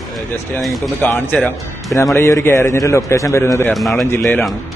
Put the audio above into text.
Just ഞാൻ നിങ്ങൾക്കൊന്ന് കാണിച്ചു തരാം. പിന്നെ നമ്മുടെ ഈ ഒരു ഗ്യാരേജിന്റെ ലൊക്കേഷൻ വരുന്നത് എറണാകുളം ജില്ലയിലാണ്.